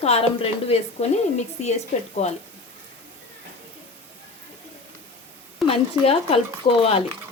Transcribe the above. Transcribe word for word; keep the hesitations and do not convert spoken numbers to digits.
కారం రెండు వేసుకొని మిక్సీ చేసి పెట్టుకోవాలి. మంచిగా కలుపుకోవాలి.